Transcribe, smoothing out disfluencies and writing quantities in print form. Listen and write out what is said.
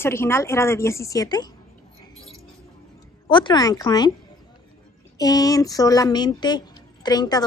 Original era de 17. Otro Anne Klein en solamente $30.